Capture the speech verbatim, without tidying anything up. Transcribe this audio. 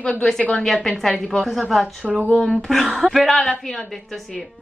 Tipo due secondi a pensare tipo cosa faccio, lo compro? Però alla fine ho detto sì.